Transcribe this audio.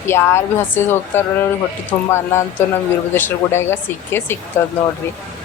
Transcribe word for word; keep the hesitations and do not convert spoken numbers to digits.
ಯಾರು ಭೀ ಹಸಿದು ಹೋಗ್ತಾರ, ಹೊಟ್ಟೆ ತುಂಬ ಅನ್ನ ಅಂತೂ ನಮ್ಮ ವೀರಭದ್ರೇಶ್ವರ ಗುಡಿಯಾಗ ಸಿಕ್ಕೇ ಸಿಗ್ತದ ನೋಡ್ರಿ.